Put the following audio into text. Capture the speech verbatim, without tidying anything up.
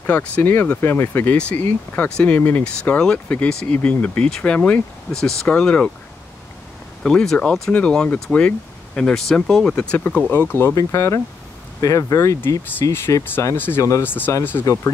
Coccinea of the family Fagaceae. Coccinea meaning scarlet, Fagaceae being the beech family. This is scarlet oak. The leaves are alternate along the twig, and they're simple with the typical oak lobing pattern. They have very deep C-shaped sinuses. You'll notice the sinuses go pretty